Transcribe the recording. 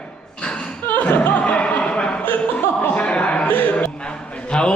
แถว